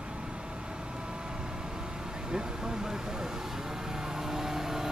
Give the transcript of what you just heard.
It's fun by far.